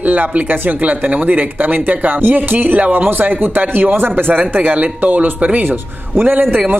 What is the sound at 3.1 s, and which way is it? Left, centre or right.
Speech, right.